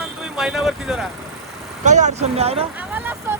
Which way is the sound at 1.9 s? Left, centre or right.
Centre.